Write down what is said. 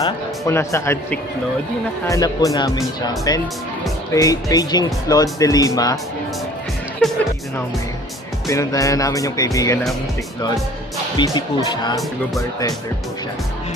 Kung nasaan si Claude, hinahanap po namin siya. Paging Claude de Lima. Dito na kami. Pinunta na namin yung kaibigan namin si Claude. Busy po siya. Bartender po siya.